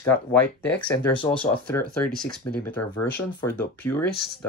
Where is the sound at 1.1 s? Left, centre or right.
Left.